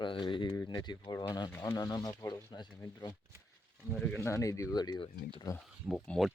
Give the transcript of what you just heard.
એ નથી ફોડવાના, નાના નાના ફોડવાના છે મિત્રો. અમારે નાની દિવાળી હોય મિત્રો, બહુ મોટી.